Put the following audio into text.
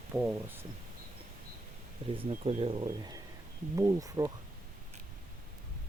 Полоси різнокольорові. Булфрог.